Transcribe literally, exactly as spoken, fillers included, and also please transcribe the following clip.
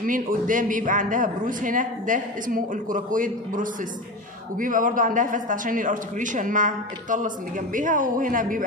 من قدام بيبقى عندها بروز هنا، ده اسمه ال coracoid process، وبيبقى برضو عندها facet عشان ال articulation مع ال talus اللي جنبها، وهنا بيبقى.